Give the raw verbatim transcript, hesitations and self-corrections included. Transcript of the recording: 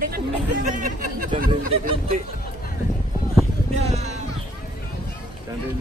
Hmm, dan rintik-rintik. Dan.